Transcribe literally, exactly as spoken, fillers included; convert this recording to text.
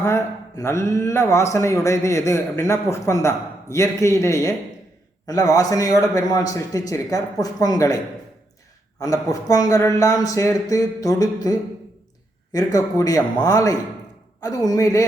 நல்ல வாசனையுடையது எது அப்படின்னா புஷ்பந்தான். இயற்கையிலேயே நல்ல வாசனையோடு பெருமாள் சிருஷ்டிச்சிருக்கார் புஷ்பங்களை. அந்த புஷ்பங்களெல்லாம் சேர்த்து தொடுத்து இருக்கக்கூடிய மாலை அது உண்மையிலே.